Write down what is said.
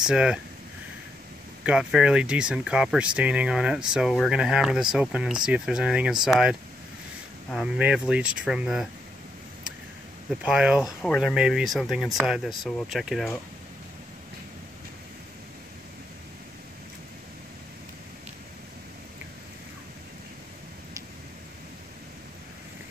Got fairly decent copper staining on it, so we're going to hammer this open and see if there's anything inside. It may have leached from the pile, or there may be something inside this, so we'll check it out.